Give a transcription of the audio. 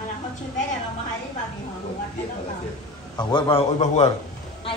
A las 8:30 vamos a ir, va, mijo, a jugar pelota. A jugar, hoy va a jugar.